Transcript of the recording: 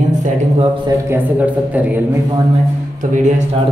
Setting को आप set कैसे कर सकते हैं Realme phone में, तो वीडियो स्टार्ट।